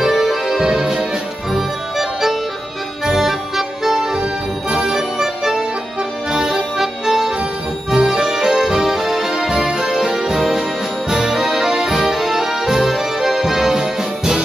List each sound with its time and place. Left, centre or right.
0.0 s music: centre